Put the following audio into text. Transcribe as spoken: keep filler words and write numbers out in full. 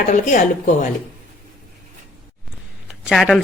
చాటలకి అలుపుకోవాలి. చాటలు.